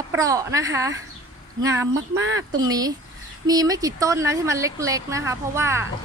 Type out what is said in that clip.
เปราะนะคะ งามมากๆตรงนี้ มีไม่กี่ต้นนะที่มันเล็กๆนะคะ เพราะว่า